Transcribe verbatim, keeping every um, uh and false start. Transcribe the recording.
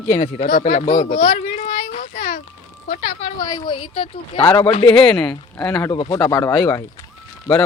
કે નથી તો પેલા બોર. બોર વીણવા આવ્યો કે ફોટા પાડવા આવ્યો ઈ તો તું કે. તારો બર્થડે હે ને, એના હાટુ ફોટા પાડવા આવ્યા હે. બરાબર.